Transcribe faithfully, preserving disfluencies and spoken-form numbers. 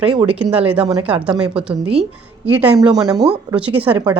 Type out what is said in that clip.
Fry ఉడికిందా లేదా మనకి అర్థమైపోతుంది. ఈ టైంలో మనము రుచికి సరిపడా.